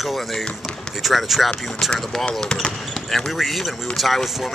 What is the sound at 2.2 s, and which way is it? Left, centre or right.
Speech, centre.